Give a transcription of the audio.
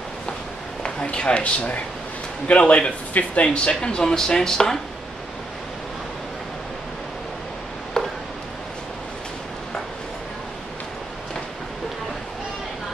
Okay, so I'm going to leave it for 15 seconds on the sandstone.